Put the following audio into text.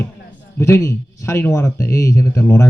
Bujhoni? Sari no parotte. Ei senotte lorai.